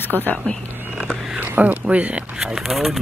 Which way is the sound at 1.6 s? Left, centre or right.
Right.